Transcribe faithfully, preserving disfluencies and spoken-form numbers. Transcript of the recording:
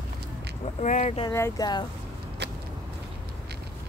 Where did I go?